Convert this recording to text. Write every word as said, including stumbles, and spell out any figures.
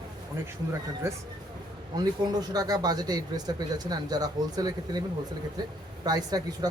অনেক সুন্দর একটা ড্রেস, অনলি পনেরোশো টাকা বাজেটে এই ড্রেসটা পেয়ে যাচ্ছেন। অ্যান্ড যারা হোলসেলের ক্ষেত্রে নেবেন, হোলসেলের ক্ষেত্রে প্রাইসটা কিছুটা।